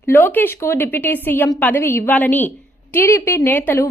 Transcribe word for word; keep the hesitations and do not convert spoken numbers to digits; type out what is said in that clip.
లోకేష్ కు deputy CM పదవి ఇవ్వాలని టీడీపీ నేతలు.